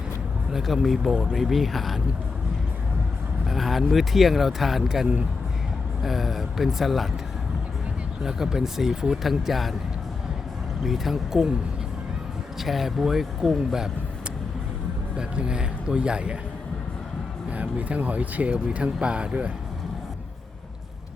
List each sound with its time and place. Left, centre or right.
0.5 s speech: centre
3.4 s speech: centre
8.2 s speech: centre
10.8 s speech: centre
12.5 s speech: centre
15.1 s speech: centre
17.5 s speech: right